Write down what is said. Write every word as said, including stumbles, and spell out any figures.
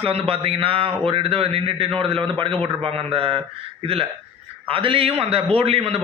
வந்து பார்த்தீங்கன்னா ஒரு இடத்துல நின்றுட்டு இன்னொரு இதில் வந்து படுக்க போட்டிருப்பாங்க. அந்த இதில் அதுலேயும் அந்த போர்ட்லேயும் வந்து.